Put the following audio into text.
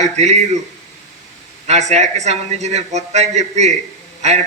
తెలియదు, నా శాఖకి సంబంధించి నేను కొత్త అని చెప్పి ఆయన.